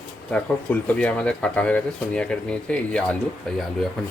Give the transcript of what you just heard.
দেখো ফুলকপি আমাদের কাটা হয়ে গেছে, সোনিয়া কেটে নিয়েছে। এই যে আলু, এই আলু এখন।